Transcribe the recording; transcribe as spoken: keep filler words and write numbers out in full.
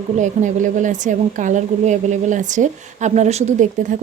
এখন অ্যাভেলেবেল আছে এবং কালারগুলো অ্যাভেলেবেল আছে। আপনারা শুধু দেখতে থাকুন।